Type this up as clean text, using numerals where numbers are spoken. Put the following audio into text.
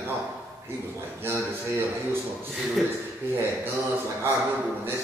He was like young as hell. He was smoking cigarettes. He had guns. Like I remember when that